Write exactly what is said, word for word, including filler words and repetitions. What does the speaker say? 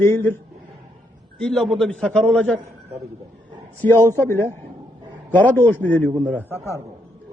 Değildir. İlla burada bir sakar olacak. Tabii ki de. Siyah olsa bile kara doğuş mu deniyor bunlara? Sakar bu.